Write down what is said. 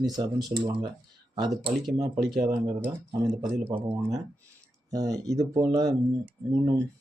சாபம்னு சொல்லுவாங்க. அது பலிக்குமா பலிக்காதாங்கிறத நம்ம இந்த பதிவில் பார்ப்போம் வாங்க. இது போல் மூணு.